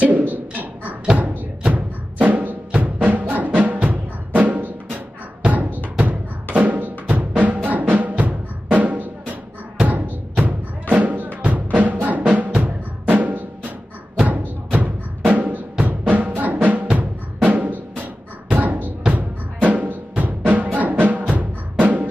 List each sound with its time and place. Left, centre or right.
0.0 s a sound: right
1.1 s music: right
12.5 s drum: right
14.2 s music: right
17.4 s drum: right
18.5 s a sound: right
19.1 s music: right